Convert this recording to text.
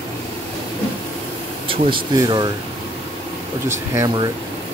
Twist it or just hammer it.